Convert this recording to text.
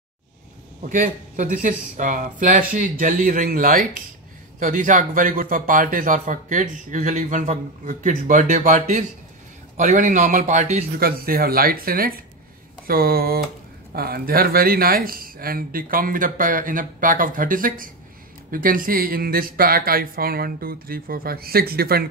Okay, so this is flashy jelly ring lights. So these are very good for parties or for kids, usually even for kids' birthday parties or even in normal parties because they have lights in it. So they are very nice and they come with in a pack of 36. You can see in this pack I found 1, 2, 3, 4, 5, 6 different